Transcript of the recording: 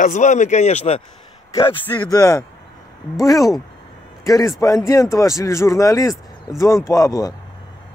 А с вами, конечно, как всегда, был корреспондент ваш или журналист Дон Пабло.